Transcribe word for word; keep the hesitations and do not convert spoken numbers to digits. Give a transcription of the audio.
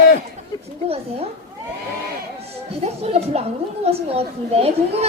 궁금하세요? 대답 소리가 별로 안 궁금하신 것 같은데 궁금해.